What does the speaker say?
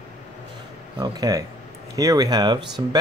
Okay, here we have some